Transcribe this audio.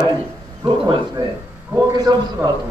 はりどこもですね、後継者不足があると思います。